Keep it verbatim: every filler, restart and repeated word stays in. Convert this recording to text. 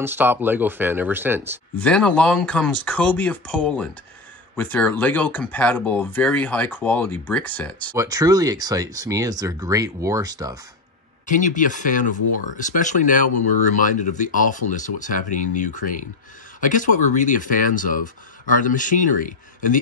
Non-stop Lego fan ever since. Then along comes Cobi of Poland with their Lego-compatible, very high-quality brick sets. What truly excites me is their great war stuff. Can you be a fan of war, especially now when we're reminded of the awfulness of what's happening in the Ukraine? I guess what we're really fans of are the machinery and the